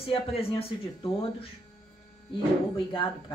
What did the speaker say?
A presença de todos e obrigado para